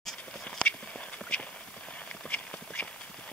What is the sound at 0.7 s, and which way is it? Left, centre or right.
Clip-clop, left.